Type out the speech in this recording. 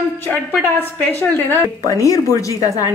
चटपटा special dinner paneer bhurji का।